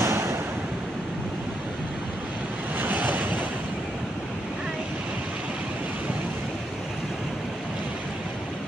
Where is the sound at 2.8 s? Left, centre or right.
Right.